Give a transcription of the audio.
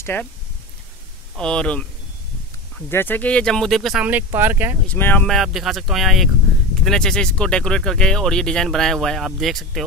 है। और जैसे कि ये जम्बूद्वीप के सामने एक पार्क है, इसमें मैं आप दिखा सकता हूँ यहाँ एक कितने अच्छे से इसको डेकोरेट करके और ये डिज़ाइन बनाया हुआ है, आप देख सकते हो।